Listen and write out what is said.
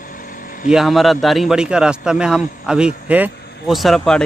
ये हमारा दारिंगबाड़ी का रास्ता में हम अभी है। बहुत सारा पहाड़।